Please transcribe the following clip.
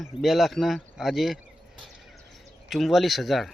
2 લાખના આજે 44,000.